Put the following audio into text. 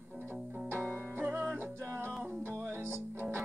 Burn it down, boys.